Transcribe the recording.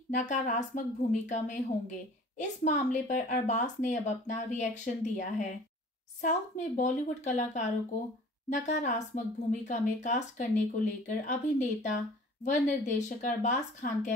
नकारात्मक भूमिका में होंगे। इस मामले पर अरबाज ने अब अपना रिएक्शन दिया है। साउथ में बॉलीवुड कलाकारों को नकारात्मक भूमिका में कास्ट करने को लेकर अभिनेता व निर्देशक अरबाज खान का।